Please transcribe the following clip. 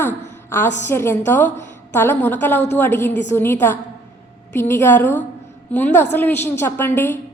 ఆశ్చర్యంతో తల మునకలవుతూ అడిగింది సునీత. పిన్నిగారు, ముందు అసలు విషయం చెప్పండి.